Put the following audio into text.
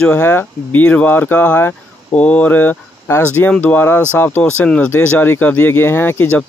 जो है वीरवार का है और एसडीएम द्वारा साफ तौर से निर्देश जारी कर दिए गए हैं कि जब।